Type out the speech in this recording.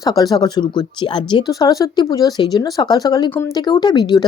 সকাল সকাল শুরু করছি। আর যেহেতু সরস্বতী পুজো, সেই জন্য সকাল সকালই ঘুম থেকে উঠে ভিডিওটা।